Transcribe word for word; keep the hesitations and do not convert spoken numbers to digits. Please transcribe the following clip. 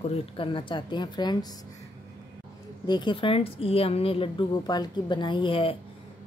Decorate करना चाहते हैं। फ्रेंड्स देखिए फ्रेंड्स, ये हमने लड्डू गोपाल की बनाई है।